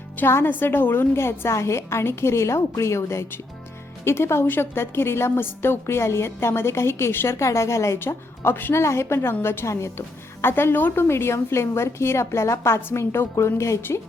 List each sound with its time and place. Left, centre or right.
0.3 s a woman's voice: left
5.8 s a woman's voice: left
8.4 s a woman's voice: left
8.8 s a woman's voice: left